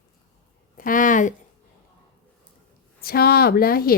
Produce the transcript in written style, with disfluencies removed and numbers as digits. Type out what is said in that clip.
ถ้า ชอบแล้วเห็น